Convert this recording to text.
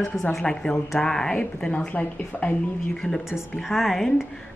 Because I was like, they'll die. But then I was like, if I leave eucalyptus behind,